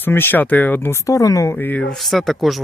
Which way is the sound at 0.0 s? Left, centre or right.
Centre.